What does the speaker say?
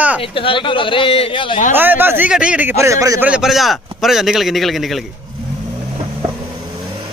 इतने सारे क्यों रख रहे? अरे बस ठीक है ठीक है ठीक है, परे जा परे जा परे जा परे जा, निकल गई निकल गई निकल गई।